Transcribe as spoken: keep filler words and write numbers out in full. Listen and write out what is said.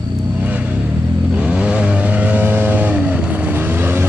(no speech)